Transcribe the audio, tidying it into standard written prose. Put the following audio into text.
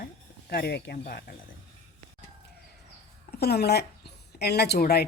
കറി വയ്ക്കാൻ പാകുള്ളത്. അപ്പോൾ നമ്മളെ എണ്ണ ചൂടായി.